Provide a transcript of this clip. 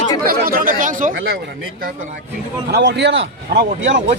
Fans. అన్న ఒకటి అన్న, అన్న ఒకటి అన్న.